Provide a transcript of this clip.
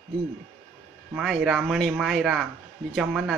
ती मायरा म्हणे मायरा, तिच्या मनात.